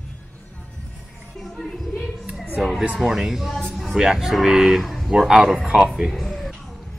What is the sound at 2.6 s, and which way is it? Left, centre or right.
A man's voice, centre.